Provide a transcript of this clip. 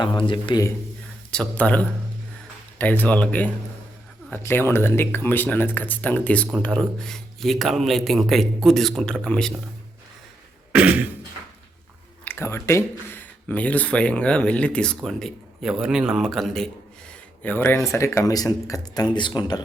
అని చెప్పి చెప్తారు టైల్స్ వాళ్ళకి. అట్లేముండదండి, కమిషన్ అనేది ఖచ్చితంగా తీసుకుంటారు. ఈ కాలంలో అయితే ఇంకా ఎక్కువ తీసుకుంటారు కమిషన్. కాబట్టి మీరు స్వయంగా వెళ్ళి తీసుకోండి, ఎవరిని నమ్మకండి. ఎవరైనా సరే కమిషన్ ఖచ్చితంగా తీసుకుంటారు.